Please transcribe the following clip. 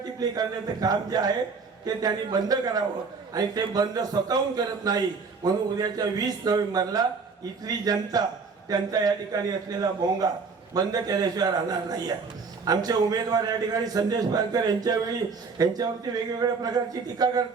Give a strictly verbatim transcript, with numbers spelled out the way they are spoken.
टिप्पणी करण्याचं काम जे आहे ते त्यांनी बंद करावं आणि ते बंद स्वतःहून करत नाही, म्हणून उद्याच्या वीस नोव्हेंबरला इथली जनता त्यांचा या ठिकाणी असलेला भोंगा बंद केल्याशिवाय राहणार नाही आहे. आमचे उमेदवार या ठिकाणी संदेश पारकर यांच्यावेळी यांच्यावरती वेगवेगळ्या प्रकारची टीका करतात.